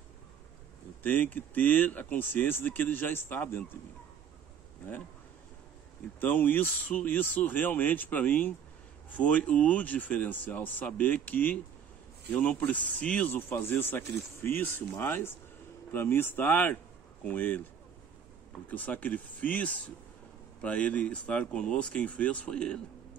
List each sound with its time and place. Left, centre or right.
1.0 s speech: left
6.2 s speech: left
13.3 s speech: left
18.7 s speech: centre